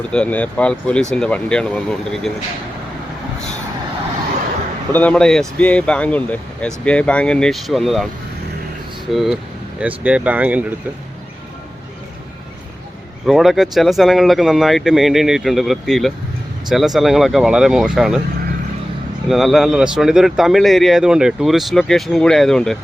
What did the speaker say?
ഇവിടുത്തെ നേപ്പാൾ പോലീസിന്റെ വണ്ടിയാണ് വന്നുകൊണ്ടിരിക്കുന്നത്. ഇവിടെ നമ്മുടെ SBI ബാങ്കുണ്ട്. SBI bank അന്വേഷിച്ച് വന്നതാണ്. സോ SBI ബാങ്കിന്റെ അടുത്ത് റോഡൊക്കെ ചില സ്ഥലങ്ങളിലൊക്കെ നന്നായിട്ട് മെയിൻറ്റെയിൻ ചെയ്തിട്ടുണ്ട് വൃത്തിയിൽ. ചില സ്ഥലങ്ങളൊക്കെ വളരെ മോശമാണ്. പിന്നെ നല്ല നല്ല റെസ്റ്റോറൻറ്റ്. ഇതൊരു തമിഴ് ഏരിയ ആയതുകൊണ്ട്, ടൂറിസ്റ്റ് ലൊക്കേഷൻ കൂടി ആയതുകൊണ്ട്.